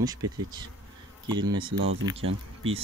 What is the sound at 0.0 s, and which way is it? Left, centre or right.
Speech, centre.